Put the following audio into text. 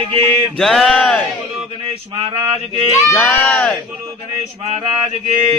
की जय। बोलो गणेश महाराज की जय। बोलो गणेश महाराज की।